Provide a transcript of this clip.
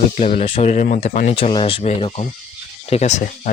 লেভেলে শরীরের মধ্যে পানি চলে আসবে এরকম, ঠিক আছে। আর